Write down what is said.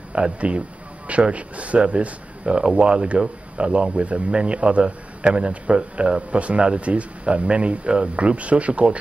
At the church service a while ago, along with many other eminent personalities, many groups, social cultural.